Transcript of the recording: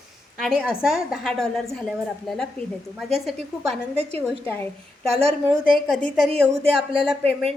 आणि असा $10 झाल्यावर आपल्याला पिन येतो. माझ्यासाठी खूप आनंदाची गोष्ट आहे. डॉलर मिळू दे, कधीतरी येऊ दे आपल्याला पेमेंट.